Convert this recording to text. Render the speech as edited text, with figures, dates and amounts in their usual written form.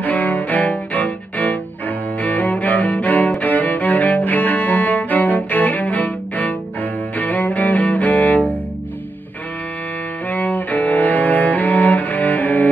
(no speech)